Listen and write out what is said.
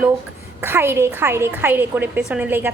লোক খাইরে খাইরে খাইরে করে পেছনে লেগা।